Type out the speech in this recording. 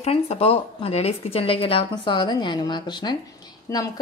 Friends, അപ്പോൾ മലയാളീസ് കിച്ചണിലേക്ക് എല്ലാവർക്കും സ്വാഗതം. ഞാൻ ഉമാകൃഷ്ണൻ. നമുക്ക്